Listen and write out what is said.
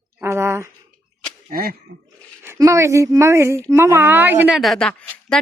അതാ. ഉമ്മ വരി, ഉമ്മ വരി, ഉമ്മ വാങ്ങിണ്ടാ. ദാ.